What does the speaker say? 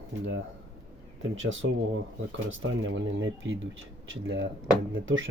Для тимчасового використання вони не підуть. Чи для не то, що.